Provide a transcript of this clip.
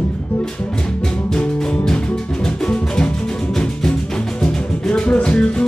Eu preciso.